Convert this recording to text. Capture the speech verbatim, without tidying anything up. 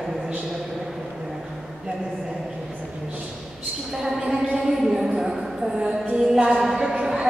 Tervezésére törekedjenek. Ugye hát ez az elképzelés. És kik lehetnének ilyen ügynökök? Ti lát,